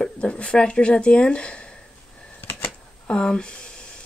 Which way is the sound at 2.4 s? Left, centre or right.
Left.